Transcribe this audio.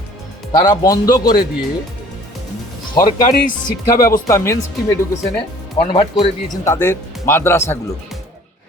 তারা বন্ধ করে দিয়ে সরকারি শিক্ষা ব্যবস্থা মেন স্ট্রিম এডুকেশনে কনভার্ট করে দিয়েছেন তাদের মাদ্রাসাগুলোকে।